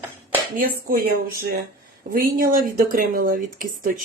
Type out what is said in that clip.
М'яско я вже вийняла, відокремила від кісточок.